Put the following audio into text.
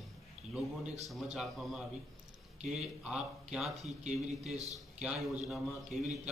લોકોને એક સમજ આપવામાં આવી કે આપ ક્યાંથી કેવી રીતે, ક્યાં યોજનામાં કેવી રીતે.